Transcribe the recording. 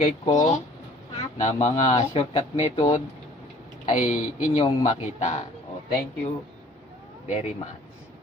Ko na mga shortcut method ay inyong makita. Oh, thank you very much.